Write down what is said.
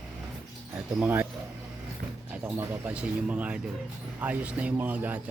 Ito kung mapapansin yung mga idol, ayos na yung mga gutter.